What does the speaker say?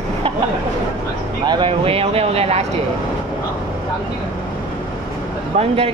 Bye bye, हो गया, हो गया, हो गया, लास्ट है. बंद कर.